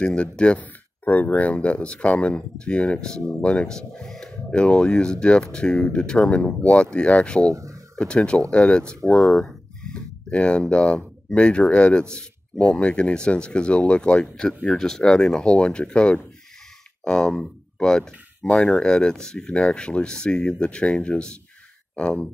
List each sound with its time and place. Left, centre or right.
0.0 s speech: centre
7.4 s speech: right
7.9 s speech: centre